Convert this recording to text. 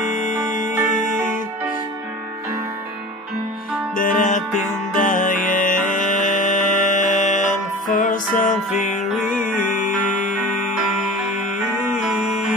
That I've been dying for something real.